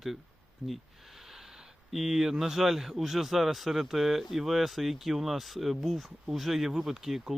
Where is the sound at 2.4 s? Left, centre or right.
Centre.